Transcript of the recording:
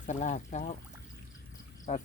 สลากเจ้า